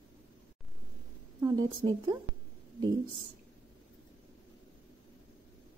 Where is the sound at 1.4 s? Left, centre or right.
Centre.